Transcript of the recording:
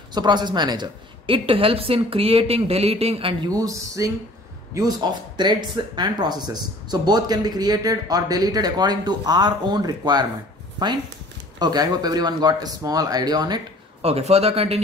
So process manager, it helps in creating, deleting and use of threads and processes. So both can be created or deleted according to our own requirement. Fine. Okay, I hope everyone got a small idea on it. Okay, further continue.